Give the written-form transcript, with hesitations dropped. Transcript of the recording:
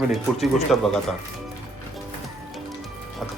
Minute, पुढची गोष्ट बघ आता. आता.